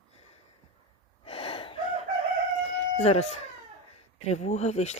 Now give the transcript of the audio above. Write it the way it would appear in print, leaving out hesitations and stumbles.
Зараз тривога вийшла.